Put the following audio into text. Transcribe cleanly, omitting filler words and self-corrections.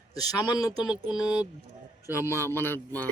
সামান্যতম কোনো মানে।